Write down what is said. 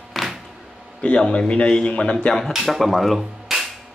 Cái dòng này mini nhưng mà 500 hít rất là mạnh luôn.